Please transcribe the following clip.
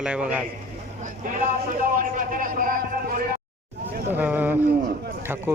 आलाय बघा आज. ठाकूर.